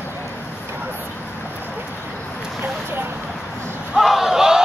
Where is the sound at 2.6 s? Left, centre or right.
Right.